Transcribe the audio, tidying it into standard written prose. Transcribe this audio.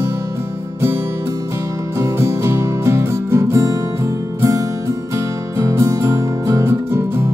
(no speech)